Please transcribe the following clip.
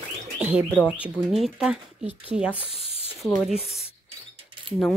Rebrote bonita e que as flores não